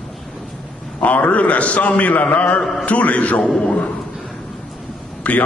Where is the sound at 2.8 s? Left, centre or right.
Left.